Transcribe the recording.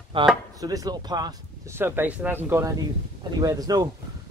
So this little part, the sub base, that hasn't gone anywhere. There's no